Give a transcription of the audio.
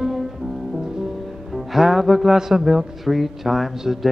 Have a glass of milk 3 times a day.